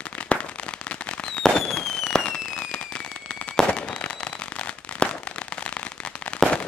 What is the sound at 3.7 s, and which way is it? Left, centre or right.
Firecracker, left.